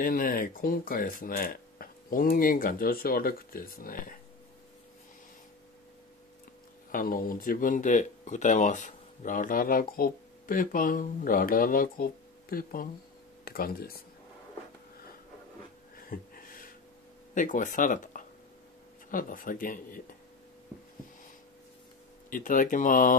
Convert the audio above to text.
でね、今回ですね、音源が調子悪くてですね、自分で歌います。ラララコッペパン、ラララコッペパンって感じです。で、これサラダ。サラダ先にいただきま